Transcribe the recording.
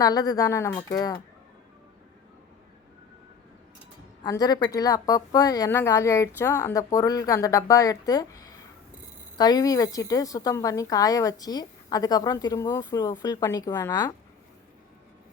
நல்லது தானே நமக்கு. அஞ்சரை பெட்டியில் அப்பப்போ என்ன காலி ஆகிடுச்சோ அந்த பொருளுக்கு அந்த டப்பா எடுத்து கழுவி வச்சுட்டு சுத்தம் பண்ணி காய வச்சு அதுக்கப்புறம் திரும்பவும் ஃபுல் பண்ணிக்குவேன் நான்.